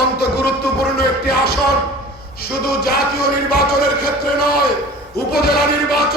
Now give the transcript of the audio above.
অত্যন্ত গুরুত্বপূর্ণ একটি আসন, শুধু জাতীয় নির্বাচনের ক্ষেত্রে নয়, উপজেলা নির্বাচন।